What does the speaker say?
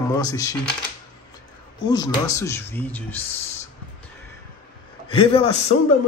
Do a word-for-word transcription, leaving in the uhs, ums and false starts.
Assistir os nossos vídeos. Revelação da